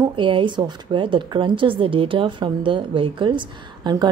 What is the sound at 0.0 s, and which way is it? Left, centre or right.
A woman's voice, centre.